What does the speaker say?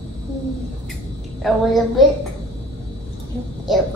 A little bit.